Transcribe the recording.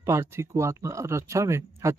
प्रार्थी को आत्मरक्षा में।